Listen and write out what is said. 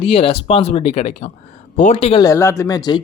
பெரிய ரெஸ்பான்சிபிலிட்டி கிடைக்கும். போட்டிகள் எல்லாத்துலேயுமே.